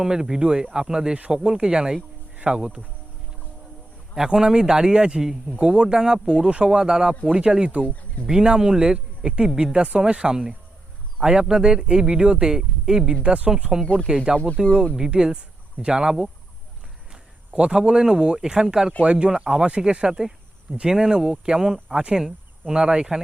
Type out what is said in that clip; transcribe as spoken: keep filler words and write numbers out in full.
ভিডিওয়ে আপনাদের সকলকে জানাই স্বাগত। এখন আমি দাঁড়িয়ে আছি গোবরডাঙ্গা পৌরসভা দ্বারা পরিচালিত বিনামূল্যের একটি বৃদ্ধাশ্রমের সামনে। আজ আপনাদের এই ভিডিওতে এই বৃদ্ধাশ্রম সম্পর্কে যাবতীয় ডিটেলস জানাবো, কথা বলে নেব এখানকার কয়েকজন আবাসিকের সাথে, জেনে নেব কেমন আছেন ওনারা এখানে।